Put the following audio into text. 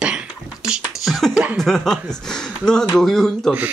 何ですどういうふうに撮った？